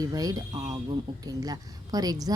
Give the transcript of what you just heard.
Divide ஆகும், ஓகேங்களா? For example.